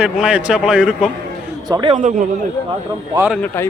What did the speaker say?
போனால் எச்சாப்பெல்லாம் இருக்கும். ஸோ அப்படியே வந்து உங்களுக்கு வந்து காட்டுறோம் பாருங்கள். டைம்.